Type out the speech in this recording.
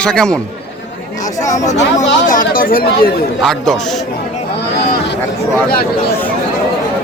আশা কেমন? আশা আমাদের মনে হয় 8-10 হলে দিয়ে দেবো। 8-10, 108 10।